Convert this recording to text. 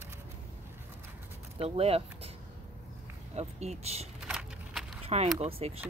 The left of each triangle section.